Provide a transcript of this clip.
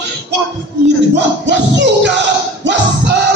Wasuka wasala.